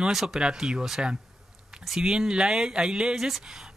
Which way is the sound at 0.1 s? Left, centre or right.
Centre.